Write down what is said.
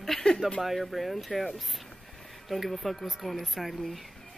The Meijer brand tamps. Don't give a fuck what's going inside of me.